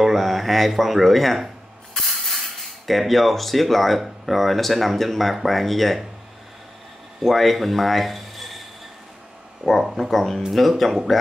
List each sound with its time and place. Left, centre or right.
0.0 s speech: centre
7.2 s speech: centre
9.6 s speech: right
10.1 s speech: centre